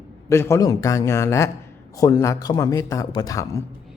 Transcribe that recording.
โดยเฉพาะเรื่องของการงานและคนรักเข้ามาเมตตาอุปถัมภ์